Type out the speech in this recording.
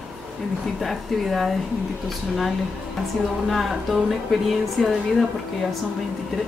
En distintas actividades institucionales. Ha sido toda una experiencia de vida porque ya son 23.